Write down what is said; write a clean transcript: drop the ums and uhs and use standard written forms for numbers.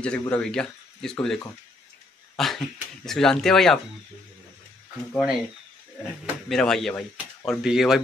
नीचे तक पूरा भीग गया। इसको भी देखो, इसको जानते हैं भाई आप कौन है ये? मेरा भाई है भाई। और भीगे भाई।